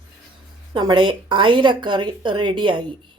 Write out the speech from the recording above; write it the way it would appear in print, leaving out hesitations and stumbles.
നമ്മുടെ അയിലക്കറി റെഡിയായി.